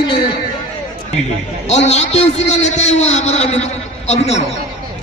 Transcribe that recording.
और लाभ भी उसी का लेते हुए यहाँ पर अभिनव।